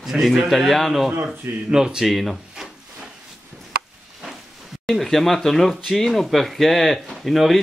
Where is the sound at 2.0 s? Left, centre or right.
Centre.